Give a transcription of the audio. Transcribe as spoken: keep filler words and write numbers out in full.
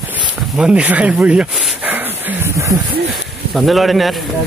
मन्दिरमा आइपुग्यो। झन्डै लडेन यार।